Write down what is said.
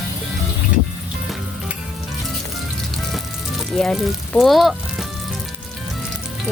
Yan po.